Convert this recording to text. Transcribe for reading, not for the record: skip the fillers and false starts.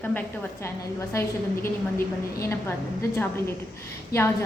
Welcome back to our channel. ಹೊಸ ವಿಷಯದೊಂದಿಗೆ ನಿಮ್ಮೊಂದಿಗೆ ಬಂದಿದ್ದೀನಿ. ಏನಪ್ಪ ಅಂತಂದರೆ ಜಾಬ್ ರಿಲೇಟೆಡ್. ಯಾವ ಜಾಬ್?